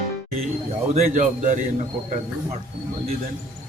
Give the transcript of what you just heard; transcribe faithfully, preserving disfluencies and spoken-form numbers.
ಯಾವುದೇ ಜವಾಬ್ದಾರಿಯನ್ನು ಕೊಟ್ಟಾಗಲೂ ಮಾಡ್ಕೊಂಡು ಬಂದಿದ್ದೇನೆ.